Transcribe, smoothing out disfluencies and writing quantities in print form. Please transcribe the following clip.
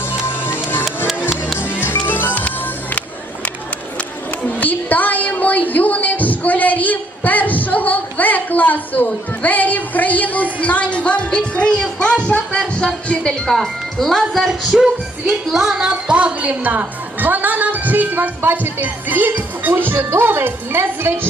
Вітаємо юних школярів першого В класу. Двері в країну знань вам відкриє ваша перша вчителька Лазарчук Світлана Павлівна. Вона навчить вас бачити світ у чудових, незвичайних.